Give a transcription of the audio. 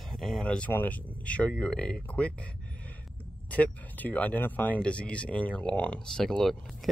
And I just want to show you a quick tip to identifying disease in your lawn. Let's take a look.